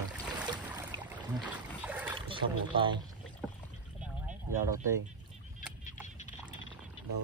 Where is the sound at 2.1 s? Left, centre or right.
Centre.